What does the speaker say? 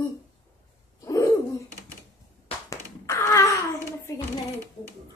Ah, I hit my freaking leg.